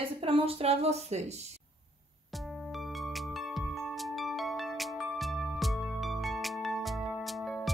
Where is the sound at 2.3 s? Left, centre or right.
Centre.